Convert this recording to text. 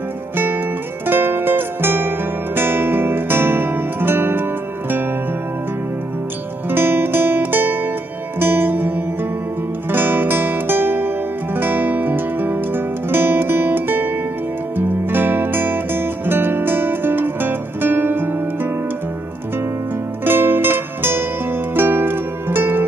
(no speech)